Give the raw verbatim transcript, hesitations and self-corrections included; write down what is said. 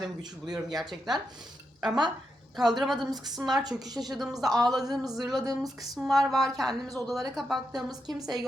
Güçlü buluyorum gerçekten. Ama kaldıramadığımız kısımlar, çöküş yaşadığımızda ağladığımız, zırladığımız kısımlar var. Kendimizi odalara kapattığımız, kimseyi